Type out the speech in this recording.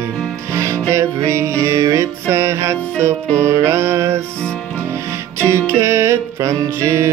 Every year it's a hassle for us to get from June.